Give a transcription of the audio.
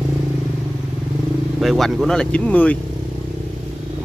Bề hoành của nó là 90.